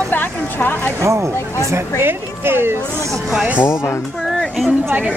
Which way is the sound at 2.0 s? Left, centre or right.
Right.